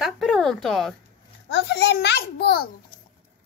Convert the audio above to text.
Tá pronto, ó. Vou fazer mais bolo.